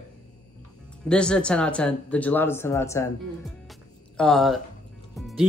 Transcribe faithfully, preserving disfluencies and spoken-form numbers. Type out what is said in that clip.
This is a ten out of ten. The gelato's a ten out of ten. Mm. Uh,